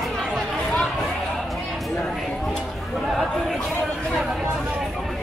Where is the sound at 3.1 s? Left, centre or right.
Centre.